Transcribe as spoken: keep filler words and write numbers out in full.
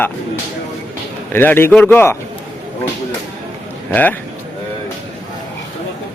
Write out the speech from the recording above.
അതിന്റെ അടിക്ക് കൊടുക്കോ? ഏ?